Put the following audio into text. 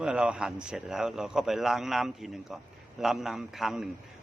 เมื่อเราหั่นเสร็จแล้วเราก็ไปล้างน้ำทีหนึ่งก่อนล้างน้ำครั้งหนึ่ง